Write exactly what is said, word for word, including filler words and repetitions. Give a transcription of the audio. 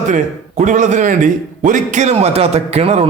കുടിവെള്ളത്തിന് വേണ്ടി ഒരിക്കലും വറ്റാത്ത കിണർ.